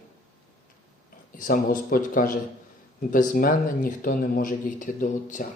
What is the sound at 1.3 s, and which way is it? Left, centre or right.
Speech, left.